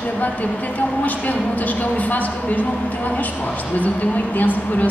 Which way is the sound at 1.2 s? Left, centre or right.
Left.